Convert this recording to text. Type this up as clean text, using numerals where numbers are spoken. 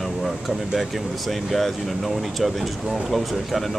Coming back in with the same guys, knowing each other and just growing closer and kind of